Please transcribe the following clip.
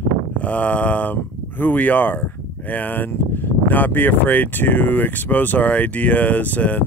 who we are and not be afraid to expose our ideas.